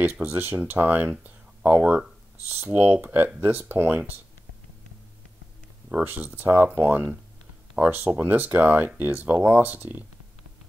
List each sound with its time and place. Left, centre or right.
0.0 s speech: centre
6.0 s speech: right